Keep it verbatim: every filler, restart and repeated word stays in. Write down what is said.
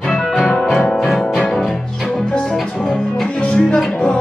Je crois que c'est trop, oui, je suis d'accord.